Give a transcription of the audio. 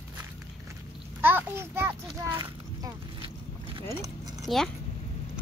Oh, he's about to drive. Oh. Ready? Yeah.